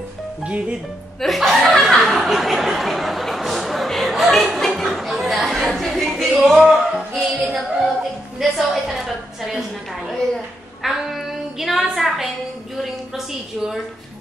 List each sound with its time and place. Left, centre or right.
0.4 s speech: centre
1.2 s a woman's voice: centre
10.8 s child singing: centre
13.1 s a woman's voice: centre